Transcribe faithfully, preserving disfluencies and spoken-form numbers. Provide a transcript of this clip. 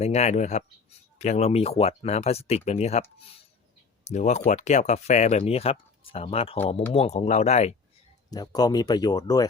ได้ง่ายด้วยครับ เพียงเรามีขวดน้ำพลาสติกแบบนี้ครับ หรือว่าขวดแก้วกาแฟแบบนี้ครับ สามารถห่อมะม่วงของเราได้ แล้วก็มีประโยชน์ด้วย